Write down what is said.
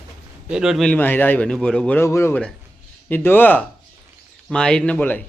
એ દોઢ મેલી માહિર આવી બની. બોરો બોરો બોરો બોરે ની દો માહિરને બોલાય.